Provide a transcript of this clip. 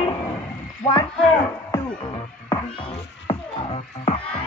1, 2.